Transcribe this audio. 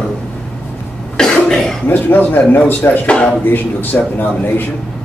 Mr. Nelson had no statutory obligation to accept the nomination.